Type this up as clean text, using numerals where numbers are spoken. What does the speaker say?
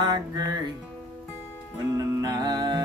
Gray when the night.